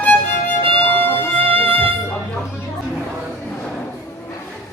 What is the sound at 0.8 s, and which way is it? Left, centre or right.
Music, left.